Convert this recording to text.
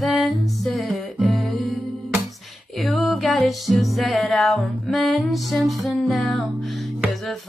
Fences. You've got issues that I won't mention for now, 'cause we're